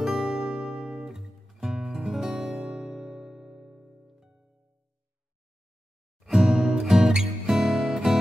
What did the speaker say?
(no speech)